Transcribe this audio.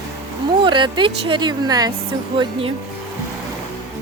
Море, ти чарівне сьогодні.